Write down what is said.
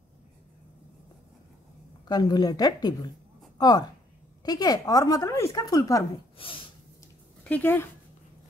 Convoluted tubule और, ठीक है, और मतलब इसका फुल फॉर्म है, ठीक है।